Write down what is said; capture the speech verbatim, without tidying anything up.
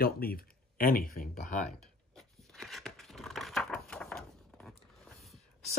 Don't leave anything behind.